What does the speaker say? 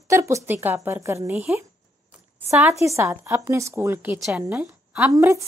उत्तर पुस्तिका पर करने हैं। साथ ही साथ अपने स्कूल के चैनल अमृत।